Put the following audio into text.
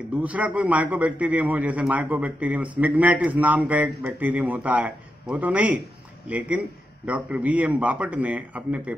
दूसरा कोई माइकोबैक्टीरियम हो, जैसे माइकोबैक्टीरियम स्मिग्मेटिस नाम का एक बैक्टीरियम होता है, वो तो नहीं। लेकिन doctor VM Bapat ने अपने